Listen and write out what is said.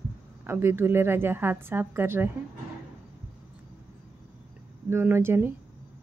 अभी दूल्हे राजा हाथ साफ कर रहे हैं दोनों जने।